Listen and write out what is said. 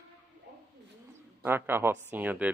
A carrocinha dele.